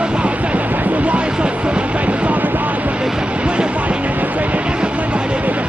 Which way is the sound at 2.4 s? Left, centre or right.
Right.